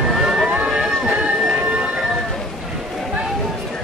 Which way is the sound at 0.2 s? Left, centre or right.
Centre.